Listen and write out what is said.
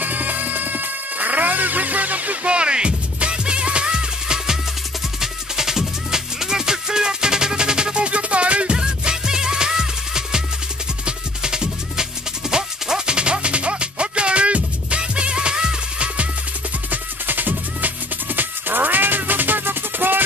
Ready to burn up the party. Let me see you move your body. I got it. Ready to burn up the party.